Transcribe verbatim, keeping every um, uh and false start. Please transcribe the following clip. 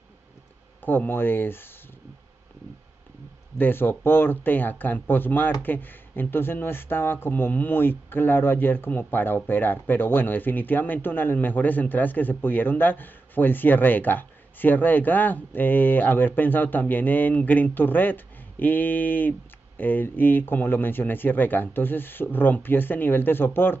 como de, de soporte acá en postmarket. Entonces no estaba como muy claro ayer como para operar. Pero bueno, definitivamente una de las mejores entradas que se pudieron dar fue el cierre de gap. Cierre de gap, eh, haber pensado también en Green to Red y, eh, y como lo mencioné, cierre de gap. Entonces rompió este nivel de soporte.